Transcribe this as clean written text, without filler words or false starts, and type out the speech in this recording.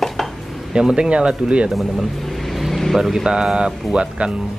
Yang penting nyala dulu ya teman-teman, baru kita buatkan.